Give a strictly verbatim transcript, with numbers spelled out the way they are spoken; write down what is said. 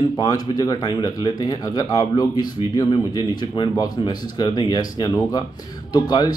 पाँच बजे का टाइम रख लेते हैं। अगर आप लोग इस वीडियो में मुझे नीचे कमेंट बॉक्स में मैसेज कर दें येस या नो का, तो कल।